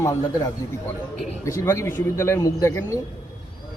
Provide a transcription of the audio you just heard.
মালদাতে রাজনীতি করে, বেশিরভাগই বিশ্ববিদ্যালয়ের মুখ দেখেননি।